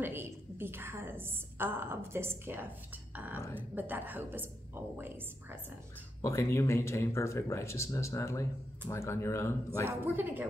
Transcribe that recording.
Because of this gift, but that hope is always present. Well, can you maintain perfect righteousness, Natalie? Like on your own? Yeah, we're going to go.